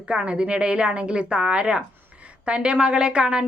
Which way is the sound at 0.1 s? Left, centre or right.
Right.